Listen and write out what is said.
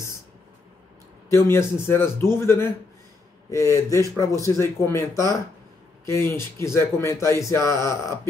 Tenho minhas sinceras dúvidas, né? Deixo para vocês aí comentar. Quem quiser comentar aí se a